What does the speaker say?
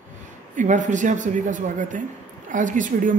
एक बार फिर से आप सभी का स्वागत है। आज की इस वीडियो।